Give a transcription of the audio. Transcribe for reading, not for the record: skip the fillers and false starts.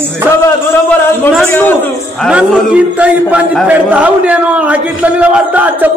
నన్ను ఇంత ఇబ్బంది పెడతావు, నేను ఆకిట్ల నిలబడతా.